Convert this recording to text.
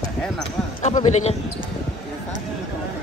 Enak lah. Apa bedanya?